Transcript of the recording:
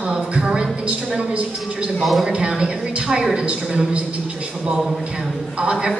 Of current instrumental music teachers in Baltimore County and retired instrumental music teachers from Baltimore County.